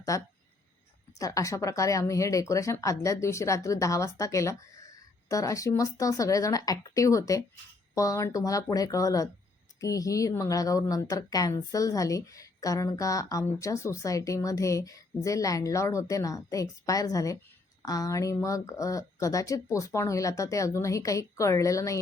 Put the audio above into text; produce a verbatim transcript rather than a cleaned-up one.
तर अशा प्रकारे आम्ही हे डेकोरेशन आदल्याच दिवशी रात्री दहा वाजता केलं. तर अशी मस्त सगळेजण ॲक्टिव्ह होते. पण तुम्हाला पुढे कळलं की ही मंगळागौर नंतर कॅन्सल झाली, कारण का आमच्या सोसायटीमध्ये जे लँडलॉर्ड होते ना, ते एक्सपायर झाले आणि मग कदाचित पोस्टपॉन होईल. आता ते अजूनही काही कळलेलं नाही.